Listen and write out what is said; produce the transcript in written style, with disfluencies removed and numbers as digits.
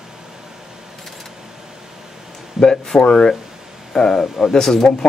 But for this is 1.